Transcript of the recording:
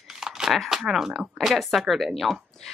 I don't know. I got suckered in, y'all.